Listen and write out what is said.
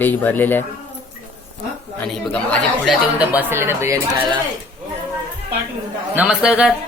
Dish भरलेले आहे. आणि हे बघा, माझ्या पुढ्यात येऊन तर बसलेले बिर्याणी खायला. नमस्कार कर.